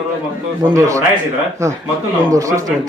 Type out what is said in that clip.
ಮತ್ತು ಒಡಾಯಿಸಿದ್ರೆ ಮತ್ತು ನಾವು. ಮುಂದುವರ್ಸಿ.